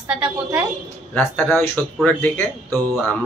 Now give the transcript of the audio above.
রাস্তাটা কোথায়? রাস্তাটা ওই সোদপুরের দিকে। তো আমরা